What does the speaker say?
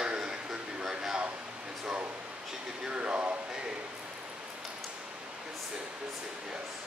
Than it could be right now. And so she could hear it all. Hey, good sit, yes.